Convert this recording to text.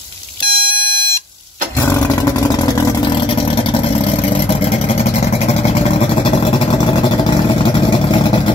(no speech)